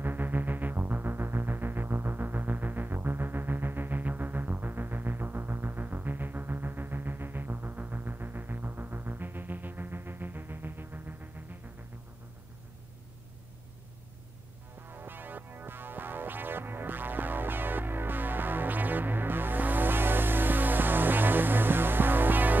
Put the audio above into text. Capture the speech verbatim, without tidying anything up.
(no speech)